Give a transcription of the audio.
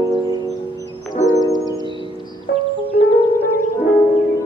(no speech)